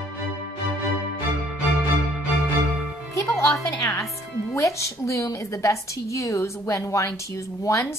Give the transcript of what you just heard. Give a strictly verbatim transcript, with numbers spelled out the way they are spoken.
People often ask which loom is the best to use when wanting to use one